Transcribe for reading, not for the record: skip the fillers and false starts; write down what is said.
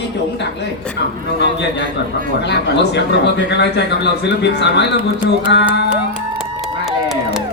โจงดักเลย อ้าวน้องๆแยกย้ายก่อนพักผ่อน ขอเสียงปรบมือเป็นกำลังใจกับเหล่าศิลปินสาวน้อยลำพูนโชว์ครับ มาแล้ว